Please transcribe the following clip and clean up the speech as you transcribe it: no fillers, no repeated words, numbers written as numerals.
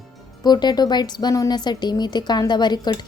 Potato bites बनवण्यासाठी मी ते कांदा बारीक कट.